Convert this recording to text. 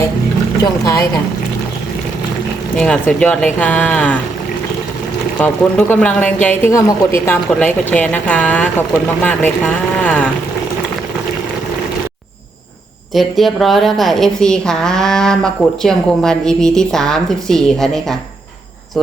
ช่วงท้ายค่ะ นี่ค่ะ สุดยอดเลยค่ะ ขอบคุณทุกกำลังแรงใจที่เข้ามากดติดตามกดไลค์กดแชร์นะคะ ขอบคุณมาก ๆ เลยค่ะ เสร็จเรียบร้อยแล้วค่ะ FC ค่ะ มากดเชื่อมคมพัน EP ที่34ค่ะนี่ค่ะ